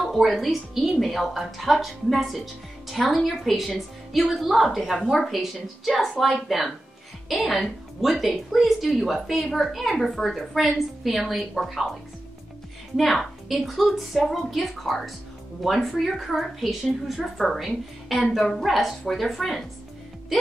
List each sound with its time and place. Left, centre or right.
0.1 s a woman's voice: centre
12.9 s a woman's voice: centre